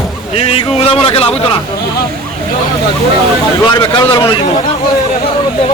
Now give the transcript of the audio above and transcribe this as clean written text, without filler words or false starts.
ইগু উদামন রাখে লাভ হইতো না। ইগু আর বেকার উদার মনে হইব।